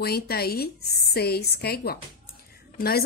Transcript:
56, que é igual. Nós